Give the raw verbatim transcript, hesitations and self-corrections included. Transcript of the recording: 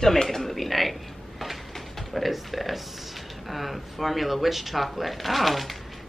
Still making a movie night. What is this? Um, Formula Witch Chocolate. Oh.